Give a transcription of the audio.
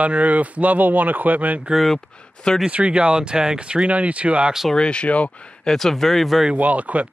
Sunroof, level 1 equipment group, 33-gallon tank, 392 axle ratio. It's a very, very well equipped.